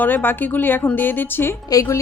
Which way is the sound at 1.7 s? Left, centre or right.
Left.